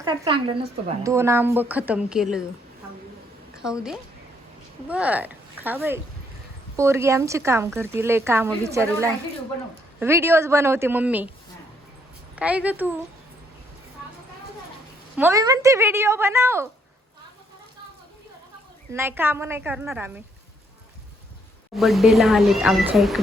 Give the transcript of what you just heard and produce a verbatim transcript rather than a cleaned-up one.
काय चांगलं नसतं बाळा. दोन आंब खतम केलं. खाऊ दे. बर, खा बाई. पोरगी आमची काम करते, लय काम बिचारीला. व्हिडिओ बनव. व्हिडिओज बनवते मम्मी. काय ग तू? मम्मी म्हणते व्हिडिओ बनव. नाही, काम नाही करणार आम्ही. बड्डेला आलेत आमच्या इकडे.